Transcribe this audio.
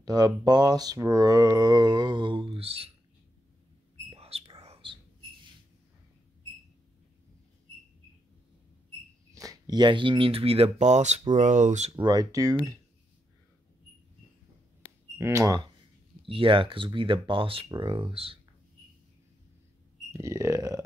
The Boss Bros. Boss Bros. Yeah, he means we the Boss Bros, right, dude? Mwah. Yeah, 'cause we the Boss Bros. Yeah.